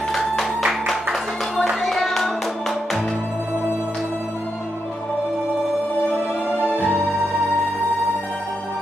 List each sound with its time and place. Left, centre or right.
0.1 s music: centre
0.6 s music: centre
6.6 s music: right